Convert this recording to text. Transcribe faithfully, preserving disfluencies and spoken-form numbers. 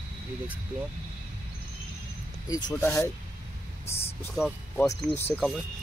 ये देख सकते हो आप, ये छोटा है, उसका कॉस्ट भी उससे कम है।